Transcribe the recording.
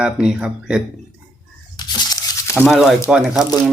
บนี่ครับเห็ด เอามา100ก้อนนะครับเบิ่ง